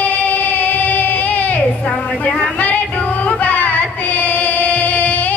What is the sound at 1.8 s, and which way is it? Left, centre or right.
Music, left.